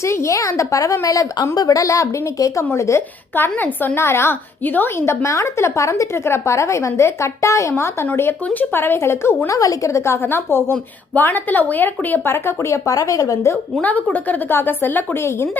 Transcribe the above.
ஏன் அந்த பறவை மேல அம்பு விடல அப்படின்னு கேட்கும் பொழுது கர்ணன் சொன்னாரா, இதோ இந்த வானத்துல பறந்துட்டு இருக்கிற பறவை வந்து கட்டாயமா தன்னுடைய குஞ்சு பறவைகளுக்கு உணவளிக்கிறதுக்காக தான் போகும். வானத்துல உயரக்கூடிய பறக்கக்கூடிய பறவைகள் வந்து உணவு கொடுக்கறதுக்காக செல்லக்கூடிய இந்த